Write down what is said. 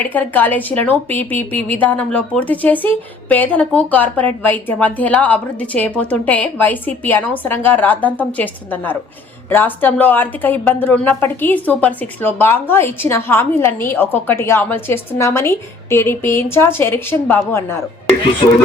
Medical కాలేజీలను PPP విధానంలో పూర్తి చేసి పేదలకు కార్పొరేట్ వైద్యం అందేలా అభివృద్ధి చేయబోతుంటే వైసీపీ అనవసరంగా రాద్ధాంతం చేస్తుందన్నారు. రాష్ట్రంలో ఆర్థిక ఇబ్బందులు ఉన్నప్పటికీ సూపర్ 6లో భాగంగా ఇచ్చిన హామీలన్నీ ఒక్కొక్కటిగా అమలు చేస్తున్నామని TDP incharge erection బాబు అన్నారు.